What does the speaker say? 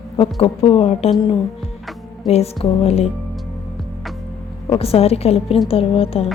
ఒక కప్పు వాటర్ను వేసుకోవాలి. ఒకసారి కలిపిన తర్వాత.